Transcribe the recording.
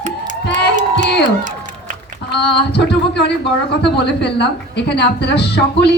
Thank you. ছোট মুখে অনেক বড় কথা বলে ফেললাম। এখানে আপনারা সকলেই।